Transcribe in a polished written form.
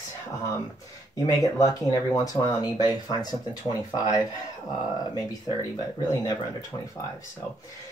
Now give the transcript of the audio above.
You may get lucky and every once in a while on eBay find something 25, maybe 30, but really never under 25. So.